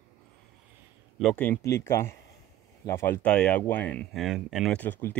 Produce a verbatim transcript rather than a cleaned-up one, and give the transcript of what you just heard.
lo que implica la falta de agua en, en, en nuestros cultivos.